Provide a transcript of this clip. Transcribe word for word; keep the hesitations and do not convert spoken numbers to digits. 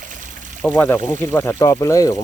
เพราะว่าแต่ผมคิดว่าถ้าต่อไปเลยผม